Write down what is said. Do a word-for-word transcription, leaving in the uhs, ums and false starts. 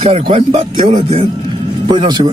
Cara quase me bateu lá dentro. Pois não, senhor.